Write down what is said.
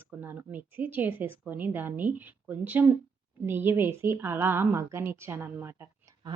Mixie చేసేసుకొని దాన్ని కొంచెం నెయ్యి వేసి అలా మగ్గనిచ్చానమాట.